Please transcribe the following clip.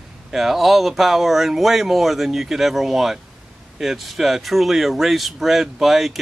All the power and way more than you could ever want. It's truly a race-bred bike.